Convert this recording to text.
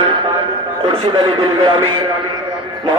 Khurshid Ali Bilgrami.